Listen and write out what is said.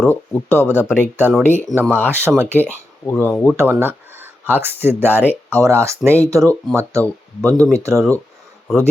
ಹುಟ್ಟುಹಬ್ಬದ ಪ್ರಯುಕ್ತ ನೋಡಿ ನಮ್ಮ ಆಶ್ರಮಕ್ಕೆ ಊಟವನ್ನು ಹಾಕಿಸ್ತಿದ್ದಾರೆ. ಅವರ ಸ್ನೇಹಿತರು ಮತ್ತು ಬಂಧು ಮಿತ್ರರು. ಹೃದಯ.